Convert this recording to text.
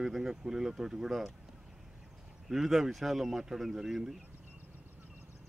విధంగా కూలీలతోటి కూడా వివిధ విషయాల్లో మాట్లాడడం జరిగింది.